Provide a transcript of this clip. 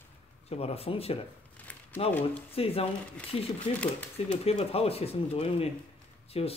就把它封起来。那我这张 tissue paper，这个 paper towel 起什么作用呢？就是。